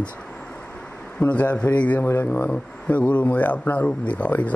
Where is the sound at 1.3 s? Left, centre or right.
Left.